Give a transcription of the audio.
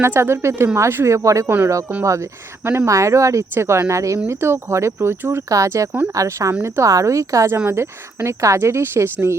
চাদর পেতে মা শুয়ে পড়ে কোনো রকমভাবে, মানে মায়েরও আর ইচ্ছে করে না। আর এমনিতেও ঘরে প্রচুর কাজ এখন, আর সামনে তো আরোই কাজ আমাদের, মানে কাজেরই শেষ নেই।